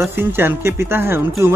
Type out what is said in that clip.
Shinchan के पिता हैं। उनकी उम्र।